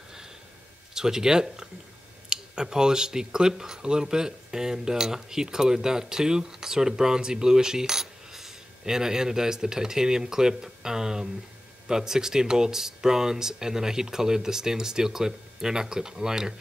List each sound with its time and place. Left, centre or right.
0.9 s speech: centre